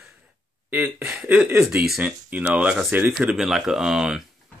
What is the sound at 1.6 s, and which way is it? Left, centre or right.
Speech, centre.